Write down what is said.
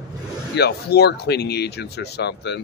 You know, floor cleaning agents or something.